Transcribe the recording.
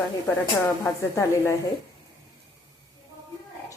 हे पराठा भाजत आलेला आहे.